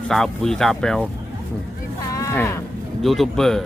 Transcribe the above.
สาวปุ๋ยสาวแปว ยูทูบเบอร์